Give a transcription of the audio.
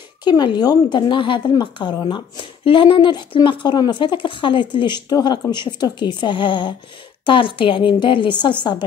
كيما اليوم درنا هذا المقارونه. لهنا أنا لحت المقارونه في هذاك الخليط اللي شفتوه، راكم شفتوه كيفاه طالق، يعني ندير لي صلصه.